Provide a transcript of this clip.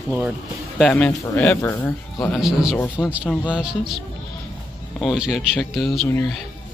Lord, Batman Forever glasses or Flintstone glasses. Always got to check those when you're